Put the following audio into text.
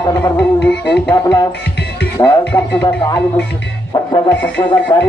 Nomor 13 lengkap sudah kali penjaga-penjaga dari.